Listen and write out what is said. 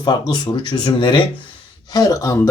Farklı soru çözümleri her anda.